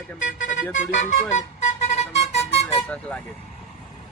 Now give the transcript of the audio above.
કેમ કે તબિયત થોડી વીક હોય ને તો તમને ઠંડીનો અહેસાસ લાગે.